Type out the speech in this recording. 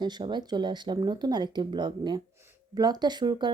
সবাই? চলে আসলাম নতুন আরেকটি ব্লগ নিয়ে। ব্লগটা শুরু করার